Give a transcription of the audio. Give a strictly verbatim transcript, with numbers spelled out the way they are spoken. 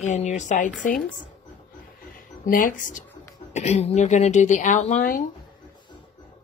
In your side seams. Next, you're gonna do the outline.